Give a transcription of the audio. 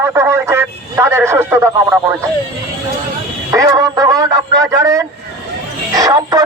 আহত হয়েছে তাদের সুস্থতা কামনা করেছি। প্রিয় বন্ধুগণ, আপনারা জানেন সম্প্রতি।